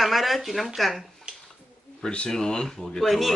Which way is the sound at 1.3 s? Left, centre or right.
Right.